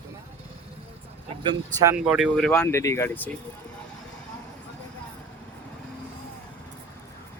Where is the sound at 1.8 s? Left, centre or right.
Centre.